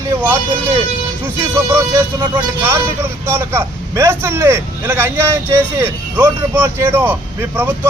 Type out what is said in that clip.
వార్డుల్ని శుచి శుభ్రం చేస్తున్నటువంటి కార్మికుల తాలూకా మేస్త్రుల్ని ఇలాగ అన్యాయం చేసి రోడ్డు పాలు చేయడం మీ ప్రభుత్వ.